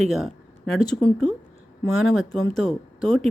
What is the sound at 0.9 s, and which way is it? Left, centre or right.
Speech, centre.